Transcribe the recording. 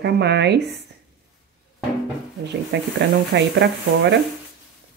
Mais. Ajeitar aqui pra não cair pra fora.